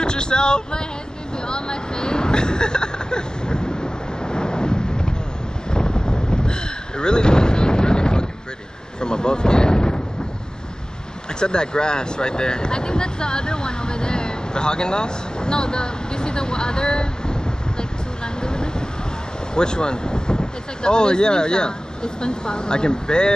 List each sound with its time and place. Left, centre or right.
0.0 s a sound: left
1.5 s vehicle: left
5.7 s a sound: left
9.0 s speech: left
11.3 s vehicle: left
19.5 s speech: left